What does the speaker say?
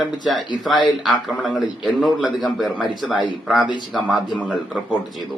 ആരംഭിച്ച ഇസ്രായേൽ ആക്രമണങ്ങളിൽ 800-ലധികം പേർ മരിച്ചതായി പ്രാദേശിക മാധ്യമങ്ങൾ റിപ്പോർട്ട് ചെയ്തു.